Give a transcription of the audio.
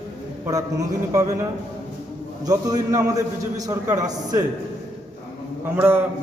ওরা কোনোদিনই পাবে না। যতদিন না আমাদের বিজেপি সরকার আসছে, আমরা।